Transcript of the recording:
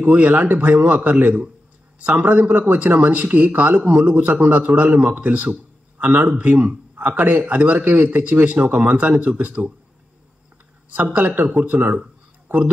మీకు ఎలాంటి భయమూ అక్కర్లేదు. సంప్రదింపులకు వచ్చిన మనిషికి కాలుకు ముళ్ళు గుచ్చకుండా చూడాలని మాకు తెలుసు అన్నాడు భీం అక్కడే అదివరకే తెచ్చివేసిన ఒక మంచాన్ని చూపిస్తూ. సబ్ కలెక్టర్ కూర్చున్నాడు.